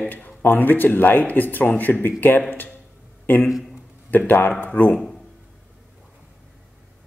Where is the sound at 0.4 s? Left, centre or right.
Left.